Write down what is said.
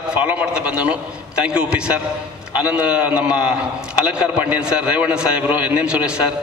Follow ಮಾಡ್ತಾ ಬಂದನು. Thank you Uppi sir. Anand, ನಮ್ಮ ಅಲಂಕಾರ್ ಪಾಂಡ್ಯನ್ ಸರ್, ರೇವಣ್ಣ ಸಾಹೇಬರು, NM Suresh sir.